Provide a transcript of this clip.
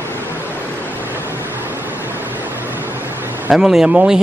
Emily, I'm only